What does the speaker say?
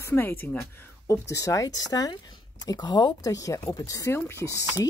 Afmetingen op de site staan. Ik hoop dat je op het filmpje ziet.